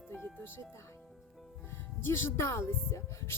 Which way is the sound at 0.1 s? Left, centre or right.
Left.